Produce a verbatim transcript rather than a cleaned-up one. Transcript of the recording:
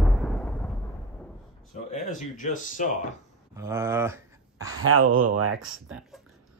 So as you just saw, uh, I had a little accident.